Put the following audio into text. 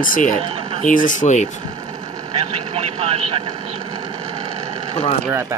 See it. He's asleep. Passing 25 seconds. Hold on, I'll be right back.